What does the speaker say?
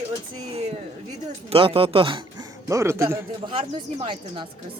Оці відео знімаєте? Та. Добре тоді. Да, гарно знімайте нас, красиво.